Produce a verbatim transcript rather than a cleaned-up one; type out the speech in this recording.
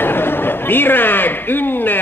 Virág, ünnep.